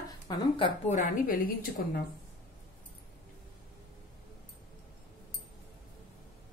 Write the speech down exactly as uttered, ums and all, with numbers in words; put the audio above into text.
మనం కర్పూరాన్ని వెలిగించుకుందాం.